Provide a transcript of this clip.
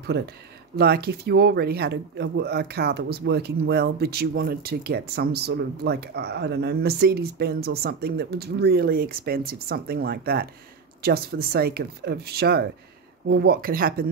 Put it? Like if you already had a car that was working well, but you wanted to get some sort of, like, I don't know, Mercedes-Benz or something that was really expensive, something like that, just for the sake of show. Well, what could happen